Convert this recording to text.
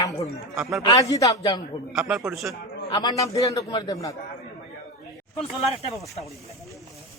জাম করবো। আজই জাম করবো। আপনার পরিচয়? আমার নাম ধীরেন্দ্র কুমার দেবনাথ। এখন চলার একটা ব্যবস্থা করে দিলেন।